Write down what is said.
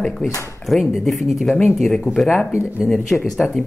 È questa: rende definitivamente irrecuperabile l'energia che è stata